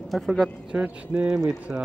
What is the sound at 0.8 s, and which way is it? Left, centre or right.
Speech, right.